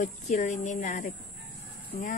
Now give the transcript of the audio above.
Bocil ini nariknya.